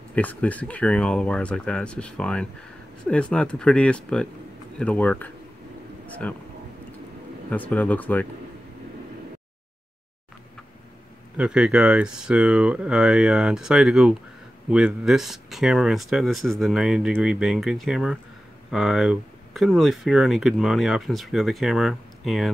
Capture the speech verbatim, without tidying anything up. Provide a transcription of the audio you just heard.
Basically securing all the wires like that. It's just fine. It's not the prettiest, but it'll work. So that's what it looks like. Okay guys, so I uh, decided to go with this camera instead. This is the ninety degree Banggood camera. I couldn't really figure out any good mounting options for the other camera, and